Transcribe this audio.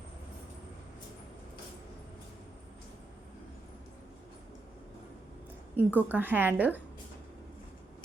ఇంకొక హ్యాండ్.